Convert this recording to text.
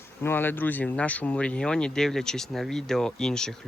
Ну але, друзі, в нашому регіоні, дивлячись на відео інших